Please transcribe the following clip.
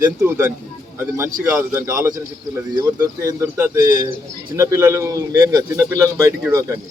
జంతువు, దానికి అది మనిషి కాదు, దానికి ఆలోచన శక్తి ఉన్నది. ఎవరు దొరికితే ఏం దొరికితే అది. చిన్నపిల్లలు మెయిన్గా చిన్నపిల్లల్ని బయటికి ఇడవకండి.